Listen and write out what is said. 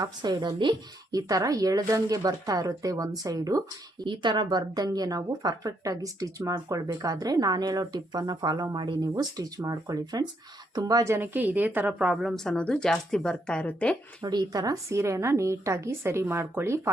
ಸೈಡಲ್ಲಿ ಈ ಥರ ಎಳ್ದಂಗೆ ಬರ್ತಾ ಇರುತ್ತೆ ಒಂದು ಸೈಡು. ಈ ಥರ ಬರ್ದಂಗೆ ನಾವು ಪರ್ಫೆಕ್ಟಾಗಿ ಸ್ಟಿಚ್ ಮಾಡ್ಕೊಳ್ಬೇಕಾದ್ರೆ ನಾನು ಹೇಳೋ ಟಿಪ್ಪನ್ನು ಫಾಲೋ ಮಾಡಿ ನೀವು ಸ್ಟಿಚ್ ಮಾಡ್ಕೊಳ್ಳಿ ಫ್ರೆಂಡ್ಸ್. ತುಂಬ ಜನಕ್ಕೆ ಇದೇ ಥರ ಪ್ರಾಬ್ಲಮ್ಸ್ ಅನ್ನೋದು ಜಾಸ್ತಿ ಬರ್ತಾ ಇರುತ್ತೆ. ನೋಡಿ, ಈ ಥರ ಸೀರೆನ ನೀಟಾಗಿ ಸರಿ ಮಾಡ್ಕೊಳ್ಳಿ.